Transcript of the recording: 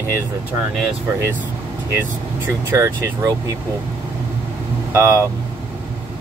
His return is for his true church, his real people.